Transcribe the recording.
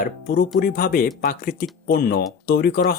পুরোপুরিভাবে প্রাকৃতিক পণ্য তৈরি করা।